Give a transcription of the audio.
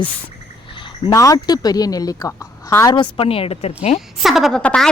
நாட்டு பெரிய நெல்லிக்காய் ஹார்வெஸ்ட் பண்ணி எடுத்திருக்கேன்.